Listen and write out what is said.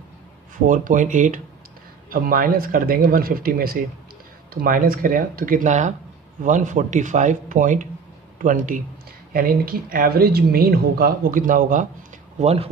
4.8। अब माइनस कर देंगे 150 में से, तो माइनस कराया तो कितना आया 145.20, यानी इनकी एवरेज मीन होगा वो कितना होगा 1।